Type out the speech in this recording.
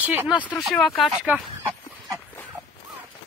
Się nastroszyła kaczka.